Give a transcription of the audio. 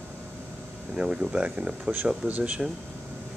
And now we go back into push-up position.